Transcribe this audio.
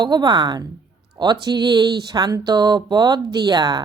ভগবান অচিরেই শান্ত পদ দিয়া।